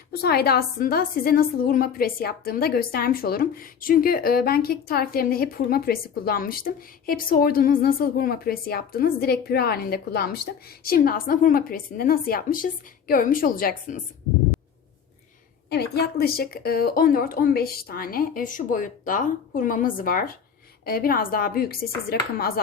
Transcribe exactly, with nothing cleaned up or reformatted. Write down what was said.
Bu sayede aslında size nasıl hurma püresi yaptığımı da göstermiş olurum. Çünkü ben kek tariflerimde hep hurma püresi kullanmıştım. Hep sordunuz nasıl hurma püresi yaptınız. Direkt püre halinde kullanmıştım. Şimdi aslında hurma püresini de nasıl yapmışız görmüş olacaksınız. Evet, yaklaşık on dört on beş tane şu boyutta hurmamız var. Biraz daha büyükse siz rakamı azaltabilirsiniz.